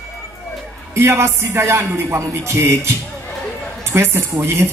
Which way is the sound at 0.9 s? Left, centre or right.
Right.